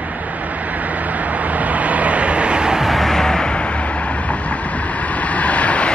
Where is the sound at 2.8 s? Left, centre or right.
Centre.